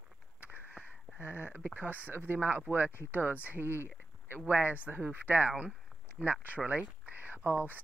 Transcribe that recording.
Because of the amount of work he does, he wears the hoof down naturally. All